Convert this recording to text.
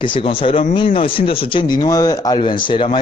Que se consagró en 1989 al vencer a